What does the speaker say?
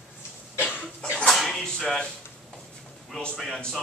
Any set will span some.